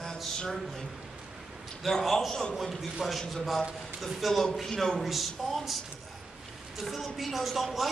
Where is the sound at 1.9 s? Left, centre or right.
Centre.